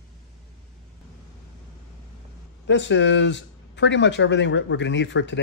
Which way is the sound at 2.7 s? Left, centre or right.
Left.